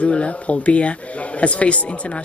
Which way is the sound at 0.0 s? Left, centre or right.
Left.